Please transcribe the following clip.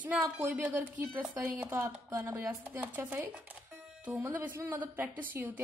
इसमें आप कोई भी अगर की प्रेस करेंगे तो आप गाना बजा सकते हैं अच्छा सा एक। तो मतलब इसमें मतलब प्रैक्टिस चाहिए होती है।